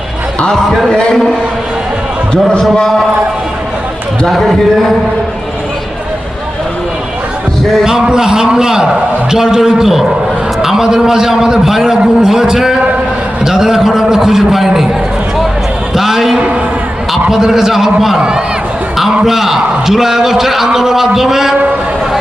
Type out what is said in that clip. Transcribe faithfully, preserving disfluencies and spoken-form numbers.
আজকের এই জনসভা যাকে ঘিরে সেই মামলা হামলা জর্জরিত, আমাদের মাঝে আমাদের ভাইরা গুম হয়েছে, যাদের এখন আমরা খুঁজে পাইনি। তাই আপনাদের কাছে আহ্বান, আমরা জুলাই আগস্টের আন্দোলনের মাধ্যমে।